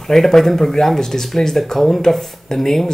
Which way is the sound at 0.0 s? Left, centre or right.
Centre.